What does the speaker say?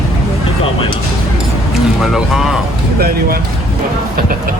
ไส้กรอกใหม่เหรอ มันแล้วก็ อะไรดีวะ